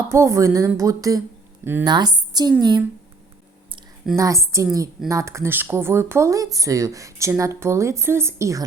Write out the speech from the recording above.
Повинен бути на стіні. На стіні над книжковою полицею чи над полицею з іграшками.